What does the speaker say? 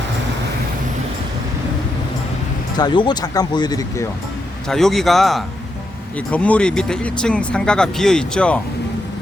자, 요거 잠깐 보여드릴게요. 자, 여기가 이 건물이 밑에 1층 상가가 비어 있죠.